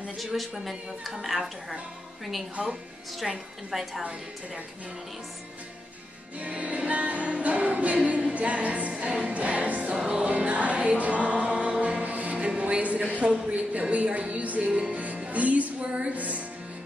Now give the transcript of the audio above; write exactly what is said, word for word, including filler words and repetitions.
And the Jewish women who have come after her, bringing hope, strength, and vitality to their communities. And the women dance and dance the whole night long. And boy, is it appropriate that we are using these words.